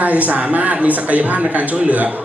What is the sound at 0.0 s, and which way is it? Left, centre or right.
Speech, right.